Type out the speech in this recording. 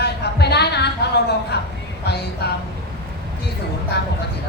ครับ ไปได้นะ ถ้าเราลองขับไปตามที่ศูนย์ตามปกติ